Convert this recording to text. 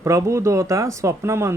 ప్రభుదూత స్వప్నమందు.